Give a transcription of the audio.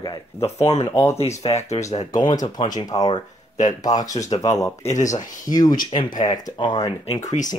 Guy. The form and all these factors that go into punching power that boxers develop, it is a huge impact on increasing